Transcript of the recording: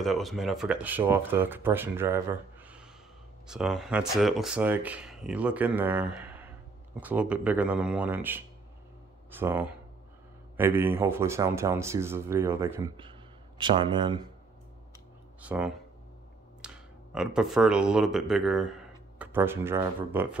That was made. I forgot to show off the compression driver. So that's it. Looks like you look in there, looks a little bit bigger than the 1 inch. So maybe hopefully Soundtown sees the video, they can chime in. So I'd prefer a little bit bigger compression driver, but for